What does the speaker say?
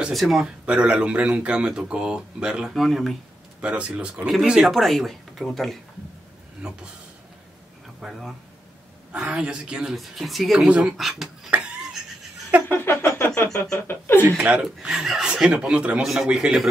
Simón. Pero la lumbre nunca me tocó verla. No, ni a mí. Pero si los columpios. ¿Quién vivirá por ahí, güey? Para preguntarle. No, pues. No me acuerdo. Ah, ya sé quién es. ¿Quién sigue vivo? ¿Cómo se llama? Sí, claro. Sí, no, pues nos traemos una ouija y le